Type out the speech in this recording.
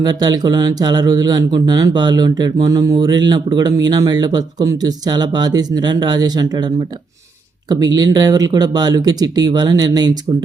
బంగారు తాళి కొనాలని చాలా రోజులుగా అనుకుంటున్నానని బాలు అంటాడు. మొన్న ఊరు వెళ్ళినప్పుడు కూడా మీనా మెడలో పసుపు కొమ్ము చూసి చాలా బాధేసిందిరా అని రాజేష్ అంటాడు అనమాట. ఇక మిగిలిన డ్రైవర్లు కూడా బాలుకే చిట్టి ఇవ్వాలని నిర్ణయించుకుంటారు.